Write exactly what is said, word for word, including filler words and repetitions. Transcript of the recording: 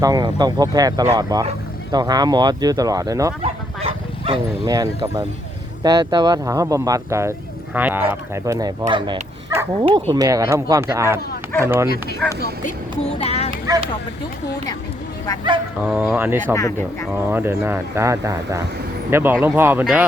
ต้องต้องพบแพทย์ตลอดบ่ต้องหาหมออยู่ตลอดเลยเนาะ เออแม่นกับมันแต่แต่ว่าถ้าเฮาบำบัดก็หายครับให้เพิ่นให้พรได้โอ้คุณแม่ก็ทำความสะอาดถนน สอบติดครูดาสอบบรรจุครูเนี่ยไม่กี่วัน อ๋อ อันนี้สอบบรรจุอ๋อ เดือนหน้าจ้าจ้าจ้าเดี๋ยวบอกหลวงพ่อเพิ่นเด้อ